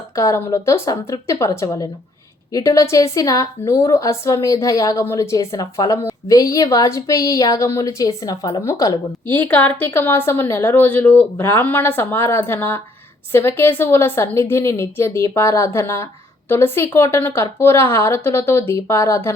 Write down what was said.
సత్కారములతో సంతృప్తిపరచవలెను. ఇటుల చేసిన 100 అశ్వమేధ యాగములు చేసిన ఫలము, 1000 వాజపేయి యాగములు చేసిన ఫలము కలుగును. ఈ కార్తీక మాసము నెల రోజులు బ్రాహ్మణ సమారాధన, శివకేశవుల సన్నిధిని నిత్య దీపారాధన, తులసి కోటను కర్పూర హారతులతో దీపారాధన.